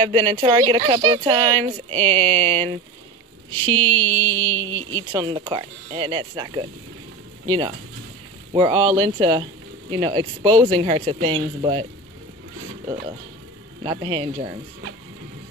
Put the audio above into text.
I've been in Target a couple of times and she eats on the cart, and that's not good. You know, we're all into, you know, exposing her to things, but not the hand germs.